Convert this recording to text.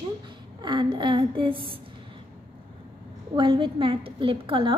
And this Velvet Matte Lip Color.